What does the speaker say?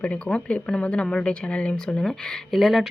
பண்ணிக்கோங்க. ப்ளே பண்ணும்போது நம்மளுடைய சேனல் நேம் சொல்லுங்கள். இல்லை.